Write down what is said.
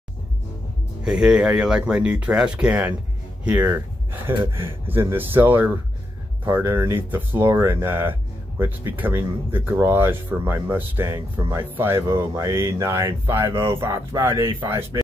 Hey, how you like my new trash can here? It's in the cellar part underneath the floor, and what's becoming the garage for my Mustang, for my 5.0, my A9 5.0 Fox Body 5 speed.